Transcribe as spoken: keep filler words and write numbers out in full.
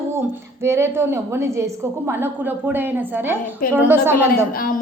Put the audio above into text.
వేరేతో ఎవరిని చేసుకోకు, మన కులపోడైనా సరే రెండో సంబంధం.